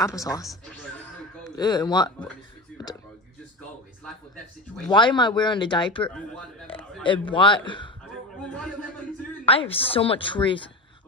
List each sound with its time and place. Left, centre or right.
0.0 s speech: centre
1.6 s speech: centre
4.8 s speech: centre
6.0 s speech: centre
7.0 s speech: centre
8.4 s a man's voice: centre
9.5 s speech: left